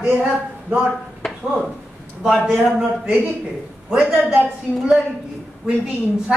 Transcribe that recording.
They have not shown, but they have not predicted whether that singularity will be inside.